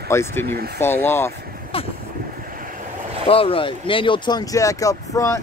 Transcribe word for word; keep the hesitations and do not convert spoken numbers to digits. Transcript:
Ice didn't even fall off. All right, manual tongue jack up front.